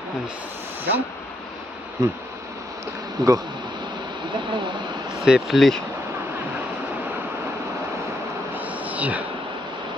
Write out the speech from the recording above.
Go safely.